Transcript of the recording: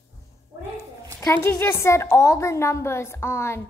What is it? Kenzie just said all the numbers on.